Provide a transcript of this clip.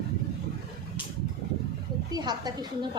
সত্যি হাতটা কি সুন্দর।